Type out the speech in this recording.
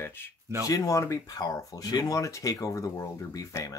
No. She didn't want to be powerful. She didn't want to take over the world or be famous.